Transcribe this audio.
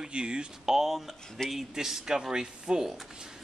Used on the Discovery 4.